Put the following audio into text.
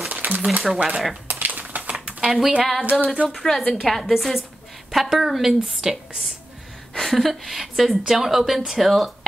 Winter weather. And we have the little present cat. This is Pepper Minstix. It says, don't open till